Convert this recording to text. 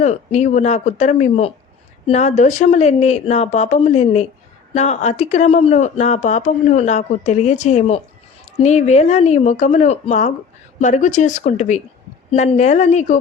నీవు నాకుత్తరమిమ్ము. నా దోషములెన్ని, నా పాపములెన్ని? నా అతిక్రమమును నా పాపమును నాకు తెలియచేయము. నీవేళ నీ ముఖమును మరుగు చేసుకుంటువి? నన్నేల నీకు.